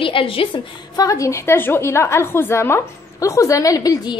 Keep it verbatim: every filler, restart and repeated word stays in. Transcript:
للجسم. فغادي نحتاجوا إلى الخزامه، الخزامه البلدية.